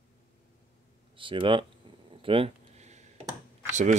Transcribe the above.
See that? Okay. So this